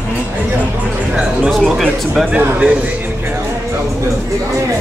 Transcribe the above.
No smoking tobacco today.